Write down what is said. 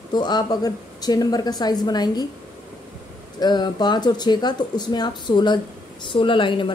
तो आप अगर 6 नंबर का साइज़ बनाएंगी 5 और 6 का, तो उसमें आप 16 लाइनें।